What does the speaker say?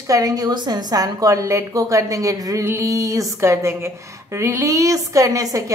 करेंगे उस इंसान को और let go कर देंगे, रिलीज कर देंगे। रिलीज करने से क्या